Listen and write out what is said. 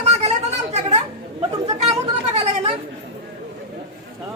मागायला येतं ना आमच्याकडं, मग तुमचं काम होतं ना बघायला येणार.